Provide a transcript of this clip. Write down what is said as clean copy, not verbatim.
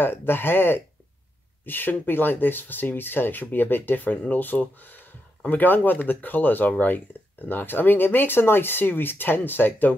The hair shouldn't be like this for Series 10. It should be a bit different. And also, I'm regarding whether the colours are right and that. I mean, it makes a nice Series 10 set, don't